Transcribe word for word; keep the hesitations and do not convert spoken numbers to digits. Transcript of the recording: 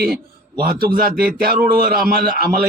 वाहतूक जाते, त्या रोडवर आम्हाला आम्हाला.